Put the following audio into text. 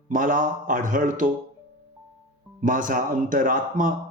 मला आढळतो. माझा अंतरात्मा.